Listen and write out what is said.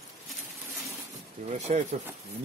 Превращаются в